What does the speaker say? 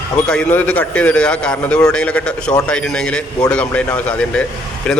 അപ്പോൾ കഴിയുന്നത് ഇത് കട്ട് ചെയ്തിടുക. കാരണം ഇത് എവിടെയെങ്കിലൊക്കെ ഷോർട്ട് ആയിട്ടുണ്ടെങ്കിൽ ബോർഡ് കംപ്ലൈൻറ്റ് ആവാൻ സാധ്യതയുണ്ട്. പിന്നെ.